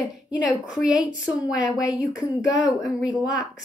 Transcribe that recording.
You know, create somewhere where you can go and relax.